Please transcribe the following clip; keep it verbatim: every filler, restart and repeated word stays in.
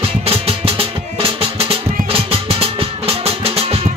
(no speech)